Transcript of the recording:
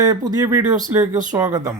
പുതിയ വീഡിയോസിലേക്ക് സ്വാഗതം.